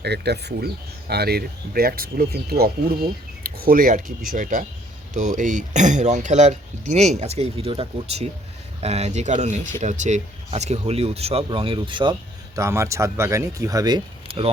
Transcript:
এক একটা ফুল, আর এর ব্র্যাক্টসগুলো কিন্তু অপূর্ব খোলে আর কি বিষয়টা। তো এই রং খেলার দিনেই আজকে এই ভিডিওটা করছি, যে কারণে সেটা হচ্ছে আজকে হোলি উৎসব, রঙের উৎসব। তো আমার ছাদ বাগানে কীভাবে রং।